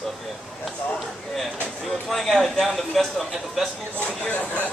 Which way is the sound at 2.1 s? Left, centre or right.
Centre.